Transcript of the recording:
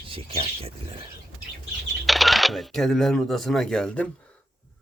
Şeker kedileri. Evet, kedilerin odasına geldim.